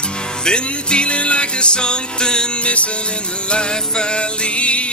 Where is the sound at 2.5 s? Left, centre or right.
Left.